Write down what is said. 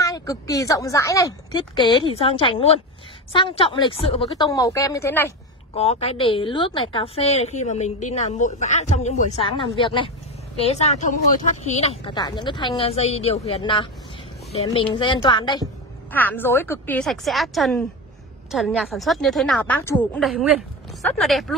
Cực kỳ rộng rãi này, thiết kế thì sang chảnh luôn, sang trọng lịch sự với cái tông màu kem như thế này. Có cái để nước này, cà phê này khi mà mình đi làm vội vã trong những buổi sáng làm việc này. Ghế da thông hơi thoát khí này, cả cả những cái thanh dây điều khiển nào để mình dây an toàn đây. Thảm rối cực kỳ sạch sẽ, trần nhà sản xuất như thế nào bác chủ cũng để nguyên, rất là đẹp luôn.